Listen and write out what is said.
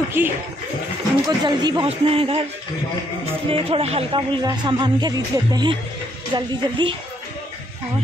क्योंकि हमको जल्दी पहुंचना है घर, इसलिए थोड़ा हल्का फुल्का सामान खरीद लेते हैं जल्दी जल्दी। और।